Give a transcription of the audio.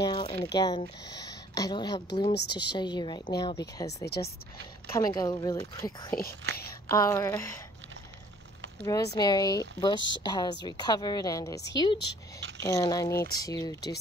Now and again, I don't have blooms to show you right now because they just come and go really quickly. Our rosemary bush has recovered and is huge, and I need to do